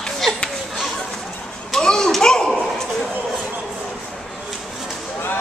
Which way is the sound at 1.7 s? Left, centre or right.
Centre.